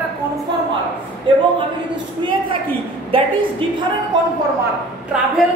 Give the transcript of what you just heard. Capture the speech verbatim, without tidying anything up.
কনফর্মার এবং আমি যদি শুয়ে থাকি, that is different conformer. Travel.